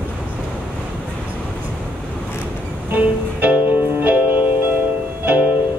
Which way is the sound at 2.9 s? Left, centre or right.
Right.